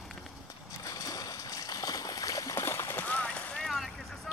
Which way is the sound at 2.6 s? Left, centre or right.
Left.